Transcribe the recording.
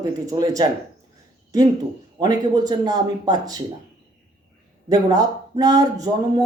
পেতে চলেছেন। কিন্তু অনেকে বলছেন না আমি পাচ্ছি না। দেখুন, আপনার জন্ম